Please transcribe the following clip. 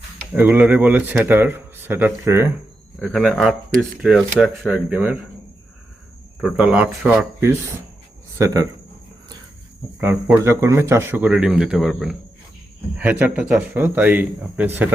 এগুলোরে বলে স্যাটার ট্রে। এখানে 8 piece tray আছে 101 ডিমের, টোটাল 808 পিস সেটার। আপনার পর্যায়ক্রমে 400 করে ডিম দিতে পারবেন। হ্যাচারটা 400, তাই আপনি সেটার।